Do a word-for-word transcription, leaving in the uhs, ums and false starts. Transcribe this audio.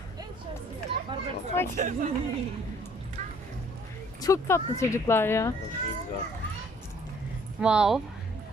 Ay. Çok tatlı çocuklar ya. Aşırı güzel. Wow.